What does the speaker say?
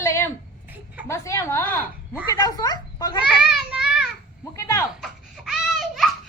એમ બસ એમ. હા, મૂકી દઉં છું હો, પગ હરખા. મૂકી દઉં.